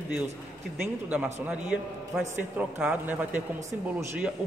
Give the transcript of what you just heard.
Deus, que dentro da maçonaria vai ser trocado, né, vai ter como simbologia o